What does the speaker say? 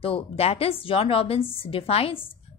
तो that is John Robbins defines.